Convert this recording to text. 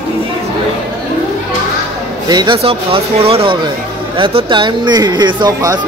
এইটা সব fast forward হবে, এত টাইম নেই, সব ফাস্ট।